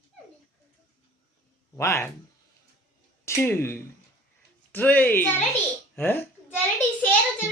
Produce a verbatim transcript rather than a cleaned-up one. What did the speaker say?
One, two, three. ಜರಡಿ. ಜರಡಿ ಸೇರು.